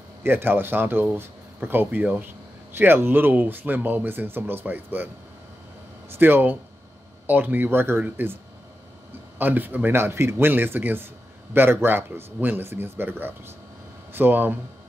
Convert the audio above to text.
Yeah, Taila Santos, Procopio. She had little slim moments in some of those fights, but still, ultimately, record is not undefeated, winless against better grapplers. Winless against better grapplers. So,